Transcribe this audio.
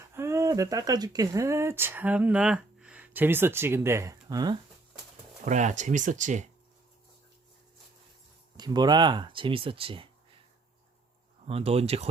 아, 내가 닦아줄게. 아, 참나. 재밌었지, 근데. 어? 보라야, 재밌었지? 김보라, 재밌었지? 너 이제